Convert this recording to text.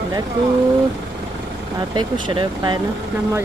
Đã cú bé cú sợ được bài nó nằm.